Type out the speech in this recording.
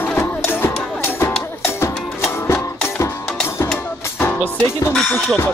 Você que não me puxou pra